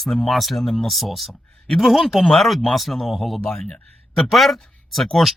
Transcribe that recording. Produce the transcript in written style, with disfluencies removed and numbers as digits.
Масляним насосом. І двигун помер від масляного голодання. Тепер це коштує.